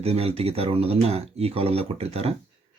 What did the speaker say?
ಮೇಲೆ ತೆಗಿತಾರೋ ಅನ್ನೋದನ್ನು ಈ ಕಾಲಮ್ದಾಗ ಕೊಟ್ಟಿರ್ತಾರೆ.